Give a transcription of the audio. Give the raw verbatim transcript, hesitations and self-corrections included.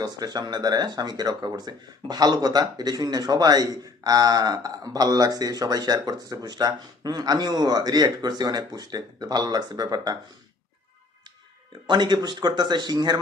অস্ত্রের সামনে দাঁড়ায় স্বামীকে রক্ষা করছে। ভালো কথা, এটা শুনে সবাই আহ, ভালো লাগছে, সবাই শেয়ার করতেছে পোস্টটা। হুম, আমিও রিয়াক্ট করছি অনেক পোস্টে, ভালো লাগছে ব্যাপারটা। অনেকে পোস্ট করতেছে সিংহের।